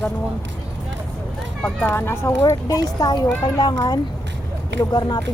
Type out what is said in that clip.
Ganun. Pagka nasa work days tayo, kailangan ilugar natin.